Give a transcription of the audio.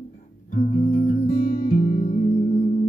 (no speech)